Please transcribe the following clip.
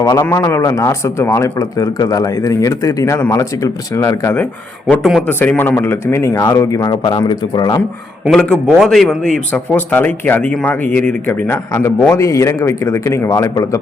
வளமான அளவில் நார்சத்து வாழைப்பழத்தில் இருக்கிறதால இதை நீங்கள் எடுத்துக்கிட்டீங்கன்னா அந்த மலச்சிக்கல் பிரச்சனைலாம் இருக்காது. ஒட்டுமொத்த செரிமான மண்டலத்தையுமே நீங்கள் ஆரோக்கியமாக பராமரித்துக் கொள்ளலாம். உங்களுக்கு போதை வந்து சப்போஸ் தலைக்கு அதிகமாக ஏறி இருக்குது அப்படின்னா அந்த போதையை இறங்க வைக்கிறதுக்கு நீங்கள் வாழைப்பழத்தை